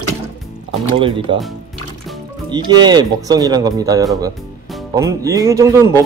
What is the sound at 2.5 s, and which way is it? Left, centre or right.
Speech, centre.